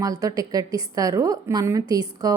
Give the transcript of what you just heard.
Ticket ఇస్తారు, మనం తీసుకో.